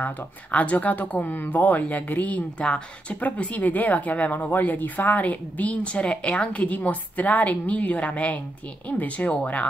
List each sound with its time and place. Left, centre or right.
0.0 s a woman's voice: left
2.6 s a woman's voice: left